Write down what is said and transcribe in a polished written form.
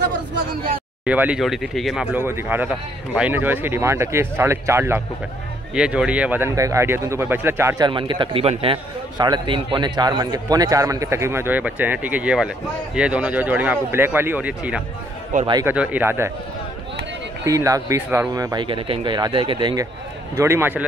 ये वाली जोड़ी थी, ठीक है, मैं आप लोगों को दिखा रहा था। भाई ने जो इसकी डिमांड रखी है 4.5 लाख रुपए। ये जोड़ी है, वज़न का एक आइडिया दूँ तो भाई बचला 4-4 मन के तकरीबन हैं, 3.5 3.75 मन के, 3.75 मन के तकरीबन जो ये बच्चे हैं, ठीक है। ये वाले, ये दोनों जो जोड़ी में आपको ब्लैक वाली और ये चीना। और भाई का जो इरादा है 3,20,000 रुपये में भाई कहने का इनका इरादा है कि देंगे जोड़ी माशाल्लाह।